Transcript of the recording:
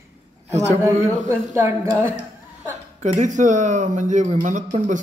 माझा योगच दांडगा. कधीच म्हणजे विमानात पण.